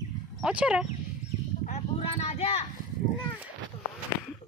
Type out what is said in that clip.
ओ छोरा। पूरा ना जा।